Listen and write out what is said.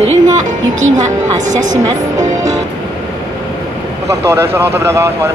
敦賀行きが発車します。列車の扉が閉まり。